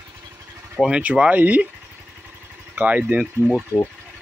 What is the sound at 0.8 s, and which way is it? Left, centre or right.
Speech, centre.